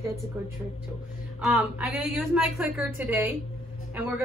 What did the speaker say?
That's a good trick too. I'm going to use my clicker today, and we're